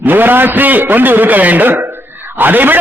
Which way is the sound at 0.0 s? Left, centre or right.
Right.